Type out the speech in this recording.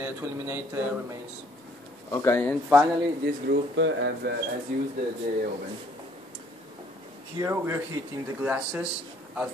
To eliminate remains. Okay, and finally this group has used the oven. Here we are heating the glasses at